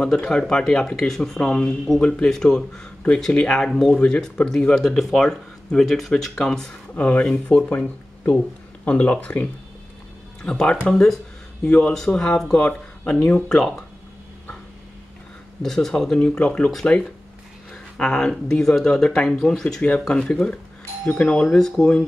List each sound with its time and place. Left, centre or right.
0.0 s speech: centre
7.0 s speech: centre
8.8 s speech: centre
15.6 s speech: centre